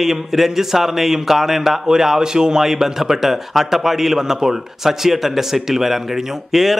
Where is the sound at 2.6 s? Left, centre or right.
Centre.